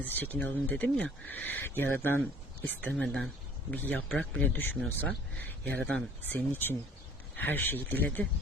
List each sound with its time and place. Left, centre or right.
0.0 s speech: left
3.0 s speech: centre
3.7 s speech: left
4.2 s speech: centre
4.4 s speech: left